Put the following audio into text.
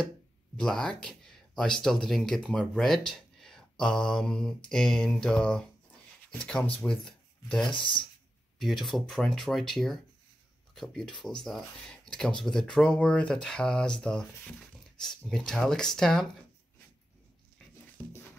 Black. I still didn't get my red. And it comes with this beautiful print right here. Look how beautiful is that. It comes with a drawer that has the metallic stamp.